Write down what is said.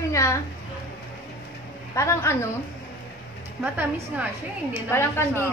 Na, parang ano, Matamis nga siya, hindi naman parang siya.